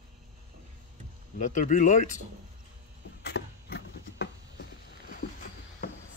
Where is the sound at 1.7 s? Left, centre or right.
Left.